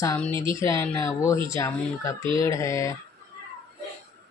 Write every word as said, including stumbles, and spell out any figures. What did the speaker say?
सामने दिख रहा है ना वो ही जामुन का पेड़ है।